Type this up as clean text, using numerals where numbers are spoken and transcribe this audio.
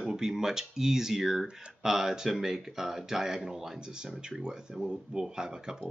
Will be much easier to make diagonal lines of symmetry with, and we'll have a couple.